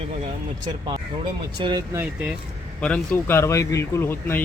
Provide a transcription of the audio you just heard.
हे बघा मच्छर, एवढे मच्छर येत नाही ते, परंतु कारवाई बिलकुल होत नाही.